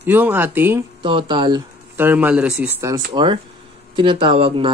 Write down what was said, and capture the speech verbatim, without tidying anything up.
Yung ating total thermal resistance or tinatawag na.